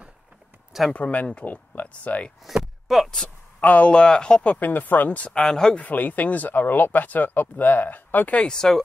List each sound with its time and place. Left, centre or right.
0.9 s speech: left
1.4 s speech: left
2.4 s a sound: centre
3.6 s speech: left
3.9 s speech: centre
4.6 s speech: left
5.4 s speech: centre
5.8 s speech: left
8.4 s speech: centre